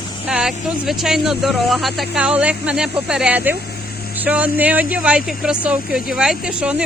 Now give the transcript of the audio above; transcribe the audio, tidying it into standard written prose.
Так, тут, звичайно, дорога така. Олег мене попередив, що не одівайте кросовки, одівайте що-небудь.